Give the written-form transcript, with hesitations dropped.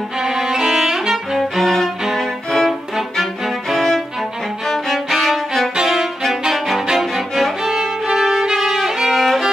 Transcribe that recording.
(no speech)